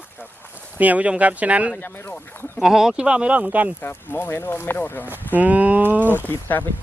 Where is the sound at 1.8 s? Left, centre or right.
Left.